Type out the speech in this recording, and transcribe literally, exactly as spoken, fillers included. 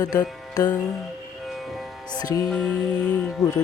Datta Shri Guru.